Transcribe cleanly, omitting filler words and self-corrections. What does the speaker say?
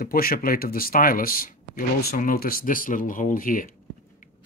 The pusher plate of the stylus, you'll also notice this little hole here.